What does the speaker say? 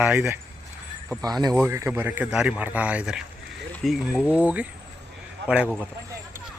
ಇದೆ. ಪಾಪ ಆನೆ ಹೋಗೋಕ್ಕೆ ಬರೋಕ್ಕೆ ದಾರಿ ಮಾಡ್ತಾ ಇದ್ದಾರೆ. ಈಗ ಹಿಂಗೆ ಹೋಗಿ ಒಳಗೆ ಹೋಗೋದು.